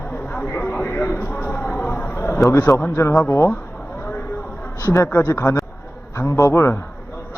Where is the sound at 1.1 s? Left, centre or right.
Left.